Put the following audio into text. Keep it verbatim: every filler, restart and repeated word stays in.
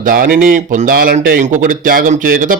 దానిని పొందాలంటే ఇంకొకటి త్యాగం చేయక.